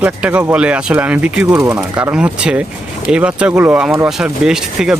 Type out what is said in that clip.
লাখ টাকা বলে আসলে আমি বিক্রি করব না। কারণ হচ্ছে এই বাচ্চাগুলো আমার বাসার বেস্ট থেকে।